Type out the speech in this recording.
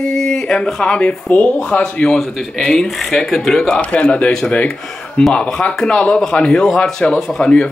En we gaan weer vol gas. Jongens, het is één gekke drukke agenda deze week. Maar we gaan knallen. We gaan heel hard zelfs. We gaan nu even.